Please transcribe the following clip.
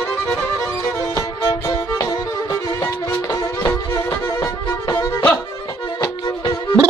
(no speech)